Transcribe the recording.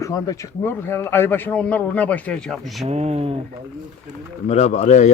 Şu anda çıkmıyor. Herhalde ay başına onlar oruna başlayacakmış. Ömer abi araya.